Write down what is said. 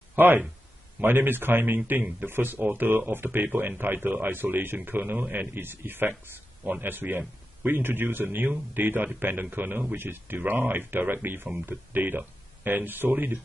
Hi, my name is Kaiming Ding, the first author of the paper entitled Isolation Kernel and Its Effects on SVM. We introduce a new data-dependent kernel which is derived directly from the data and solely